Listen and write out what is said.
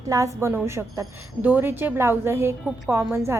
Class बनवू शकतात. दोरीचे blouse हे खूप कॉमन झाले.